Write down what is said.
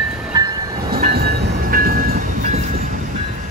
(no speech)